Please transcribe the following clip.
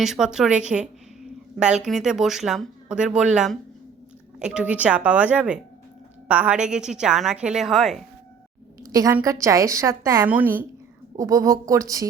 জিনিসপত্র রেখে ব্যালকনিতে বসলাম। ওদের বললাম, একটু কি চা পাওয়া যাবে? পাহাড়ে গেছি, চা না খেলে হয়? এখানকার চায়ের স্বাদটা এমনই উপভোগ করছি।